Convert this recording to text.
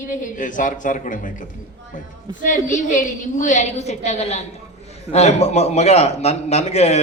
ನೀವೇ ಹೇಳಿ. ಏ ಸಾರ್, ಸಾರ್ ಕೊಡಿ ಮೈಕ್ ಹತ್ರ ಮೈಕ್. ಸರ್, ನೀವ್ ಹೇಳಿ, ನಿಮ್ಗೂ ಯಾರಿಗೂ ಸೆಟ್ ಆಗಲ್ಲ ಅಂತ. ಮಗ, ನನಗೆ.